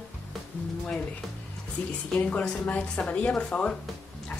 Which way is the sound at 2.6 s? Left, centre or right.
Left.